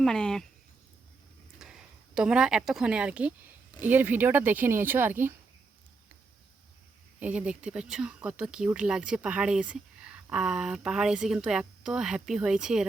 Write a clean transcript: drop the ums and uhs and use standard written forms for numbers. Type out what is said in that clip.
মানে তোমরা এতক্ষণে আর কি ইয়ের ভিডিওটা দেখে নিয়েছো আর কি। এই যে দেখতে পাচ্ছ কত কিউট লাগছে পাহাড়ে এসে। আর পাহাড়ে এসে কিন্তু এত হ্যাপি হয়েছে এরা।